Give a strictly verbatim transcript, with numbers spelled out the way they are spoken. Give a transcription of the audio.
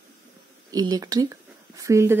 Electric field.